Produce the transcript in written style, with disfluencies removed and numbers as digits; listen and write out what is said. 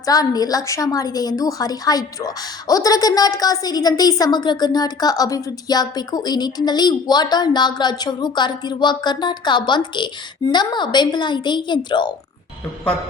ನಿರ್ಲಕ್ಷ್ಯ ಮಾಡಿದೆ ಎಂದು ಹರಿಹಾಯ್ದರು. ಉತ್ತರ ಕರ್ನಾಟಕ ಸೇರಿದಂತೆ ಸಮಗ್ರ ಕರ್ನಾಟಕ ಅಭಿವೃದ್ಧಿಯಾಗಬೇಕು. ಈ ನಿಟ್ಟಿನಲ್ಲಿ ವಾಟಾಳ್ ನಾಗರಾಜ್ ಅವರು ಕರೆದಿರುವ ಕರ್ನಾಟಕ ಬಂದ್ಗೆ ನಮ್ಮ ಬೆಂಬಲ ಇದೆ ಎಂದರು. 20.